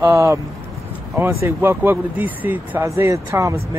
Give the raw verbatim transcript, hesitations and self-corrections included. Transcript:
Um, I want to say welcome, welcome to D C to Isaiah Thomas, man.